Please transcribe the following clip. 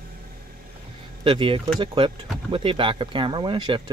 The vehicle is equipped with a backup camera when a shift